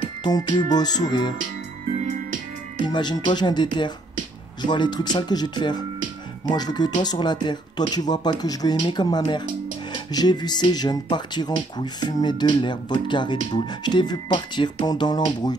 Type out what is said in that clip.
Ton plus beau sourire. Imagine-toi, je viens des terres. Je vois les trucs sales que je vais te faire. Moi je veux que toi sur la terre. Toi tu vois pas que je veux aimer comme ma mère. J'ai vu ces jeunes partir en couille, fumer de l'herbe, vodka Red Bull. Je t'ai vu partir pendant l'embrouille.